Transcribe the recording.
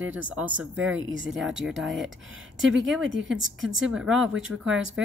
It is also very easy to add to your diet. To begin with, you can consume it raw, which requires very